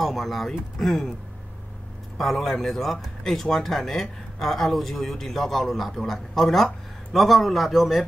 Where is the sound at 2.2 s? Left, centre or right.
Centre.